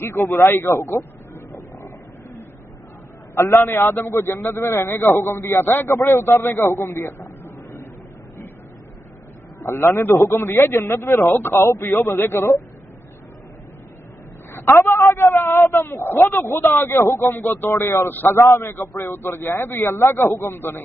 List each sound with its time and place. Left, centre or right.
0.0 s speech: left
3.3 s a man's voice: left
5.9 s a man's voice: left
6.4 s speech: left
6.9 s a sound: left
9.6 s a man's voice: left
14.5 s a man's voice: left
17.6 s a man's voice: left
18.4 s a man's voice: left